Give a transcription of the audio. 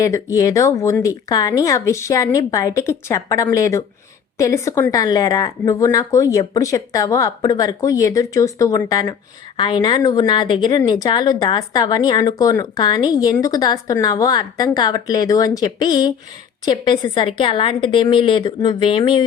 లేదు, ఏదో ఉంది, కానీ ఆ విషయాన్ని బయటికి చెప్పడం లేదు. తెలుసుకుంటాను లేరా, నువ్వు నాకు ఎప్పుడు చెప్తావో అప్పటి వరకు ఎదురు చూస్తూ ఉంటాను. అయినా నువ్వు నా దగ్గర నిజాలు దాస్తావని అనుకోను, కానీ ఎందుకు దాస్తున్నావో అర్థం కావట్లేదు అని చెప్పేసేసరికి అలాంటిదేమీ లేదు, నువ్వేమీ